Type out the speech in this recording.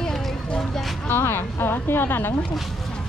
អស់ហើយអឺគេយកតែហ្នឹងមក។